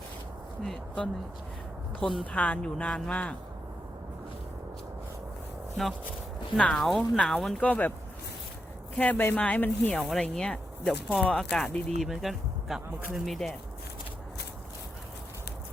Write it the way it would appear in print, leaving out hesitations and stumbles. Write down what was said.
นี่ต้นนี้ ทนทานอยู่นานมาก เนาะ หนาวหนาวมันก็แบบ แค่ใบไม้มันเหี่ยวอะไรเงี้ย เดี๋ยวพออากาศดีๆ มันก็กลับมาคืนมีแดด